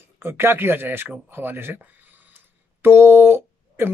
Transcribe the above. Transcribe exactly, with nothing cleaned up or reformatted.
क्या किया जाए इसके हवाले से। तो।